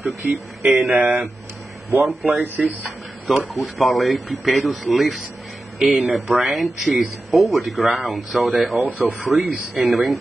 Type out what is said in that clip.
To keep in warm places. Dorcus parallelepipedus lives in branches over the ground, so they also freeze in winter.